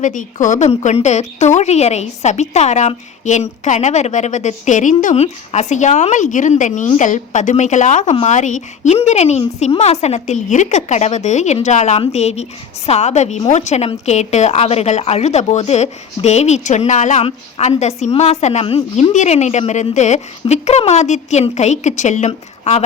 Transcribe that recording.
பார்வதி கோபம் கொண்டு தோழியரை சபித்தாராம். என் கணவர் வருவது தெரிந்தும் அசையாமல் இருந்த நீங்கள் பதுமைகளாக மாறி இந்திரனின் சிம்மாசனத்தில் இருக்க கடவது என்றாளாம் தேவி. சாப விமோச்சனம் கேட்டு அவர்கள் அழுதபோது தேவி சொன்னாலாம், அந்த சிம்மாசனம் இந்திரனிடமிருந்து விக்ரமாதித்யன் கைக்கு செல்லும்.